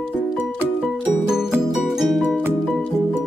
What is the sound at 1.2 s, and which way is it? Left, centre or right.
Music, centre.